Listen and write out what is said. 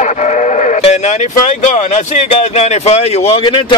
And 95 gone. I see you guys, 95. You're walking and talking.